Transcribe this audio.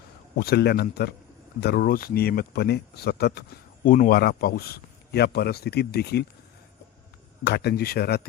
उचलल्यानंतर दररोज नियमितपणे सतत ऊन, वारा, पाऊस या परिस्थितीत देखील घाटंजी शहरातील.